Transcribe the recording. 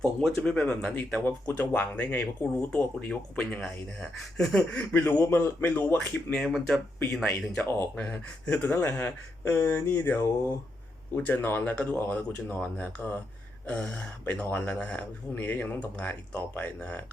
หวังว่าจะไม่เป็นแบบนั้นอีกแต่ว่ากูจะหวังได้ไงเพราะกูรู้ตัวกูดีว่ากูเป็นยังไงนะฮะ ไม่รู้ว่าคลิปนี้มันจะปีไหนถึงจะออกนะฮะแต่นั่นแหละฮะ นี่เดี๋ยวกูจะนอนแล้วก็ดูออกแล้วกูจะนอนนะก็ ไปนอนแล้วนะฮะพรุ่งนี้ยังต้องทำงานอีกต่อไปนะฮะ